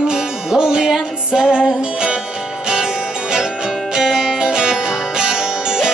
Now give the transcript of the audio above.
Lonely and sad.